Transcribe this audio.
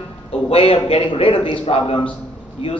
a way of getting rid of these problems.